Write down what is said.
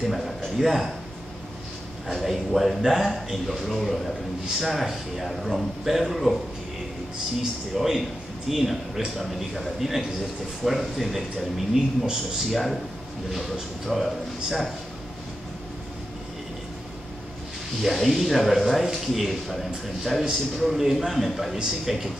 Tema de la calidad, a la igualdad en los logros de aprendizaje, a romper lo que existe hoy en Argentina, en el resto de América Latina, que es este fuerte determinismo social de los resultados de aprendizaje. Y ahí la verdad es que para enfrentar ese problema me parece que hay que